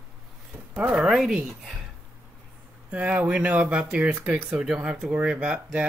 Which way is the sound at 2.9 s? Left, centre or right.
Centre.